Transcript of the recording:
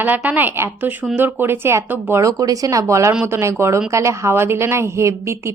জানালাটা না এত সুন্দর করেছে, এত বড় করেছে না বলার মতো নয়। গরমকালে হাওয়া দিলে না হেব্বি।